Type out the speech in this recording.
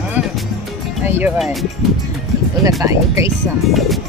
Ayun. Dito na tayo, guys.